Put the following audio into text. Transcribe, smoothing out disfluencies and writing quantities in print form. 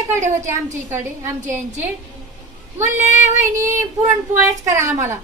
इकडे होते आमच्या इकडे, आमच्या यांचे म्हणले वहिनी पुरणपोळ्याच करा आम्हाला.